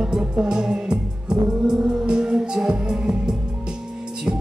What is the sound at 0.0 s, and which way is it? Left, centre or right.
Music, centre.